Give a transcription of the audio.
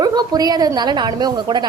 ஒழுங்கா புரியாததுனால நானுமே உங்க கூட.